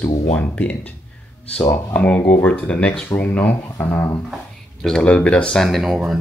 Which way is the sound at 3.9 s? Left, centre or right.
Left.